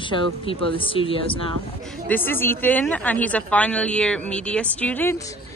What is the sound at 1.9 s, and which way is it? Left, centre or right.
A woman's voice, centre.